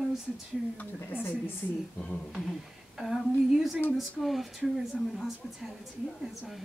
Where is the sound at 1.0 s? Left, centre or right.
Left.